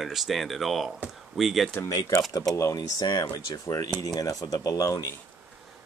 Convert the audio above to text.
Understand at all. We get to make up the bologna sandwich if we're eating enough of the bologna.